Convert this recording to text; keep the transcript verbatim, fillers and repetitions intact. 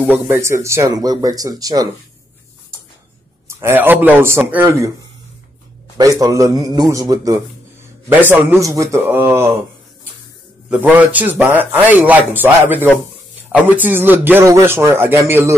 Welcome back to the channel. Welcome back to the channel. I had uploaded some earlier based on the news with the based on the news with the uh LeBron chips, but I, I ain't like them, so I went to go. I went to this little ghetto restaurant. I got me a little.